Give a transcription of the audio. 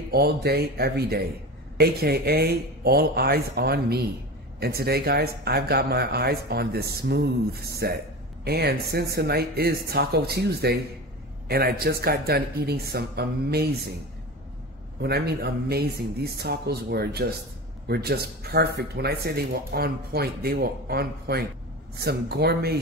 All day, every day. AKA all eyes on me. And today, guys, I've got my eyes on this Smooth set. And since tonight is Taco Tuesday, and I just got done eating some amazing, when I mean amazing, these tacos were just perfect. When I say they were on point, they were on point. Some gourmet.